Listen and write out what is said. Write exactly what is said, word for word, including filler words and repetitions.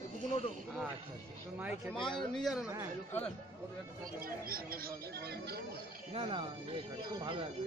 আচ্ছা আচ্ছা, তো মাই খেতে মা নিয়ে যাবে না। হ্যাঁ। না না, ইয়ে করে, খুব ভালো লাগবে।